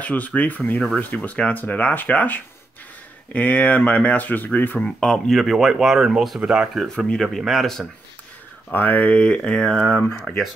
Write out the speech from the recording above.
Bachelor's degree from the University of Wisconsin at Oshkosh, and my master's degree from UW-Whitewater, and most of a doctorate from UW-Madison. I guess